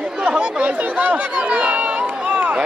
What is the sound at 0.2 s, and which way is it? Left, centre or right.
Chatter, right.